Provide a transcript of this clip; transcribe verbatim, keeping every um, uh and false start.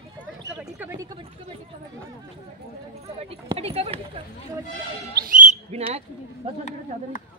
Kabaddi kabaddi kabaddi kabaddi kabaddi kabaddi kabaddi. Vinayak, बस बस बेटा, ज्यादा नहीं।